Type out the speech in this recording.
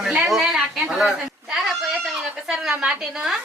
లేదు లేదు, అక్కేం దారా పోయేద్దాం, ఇది ఒకసారి నా మాటను.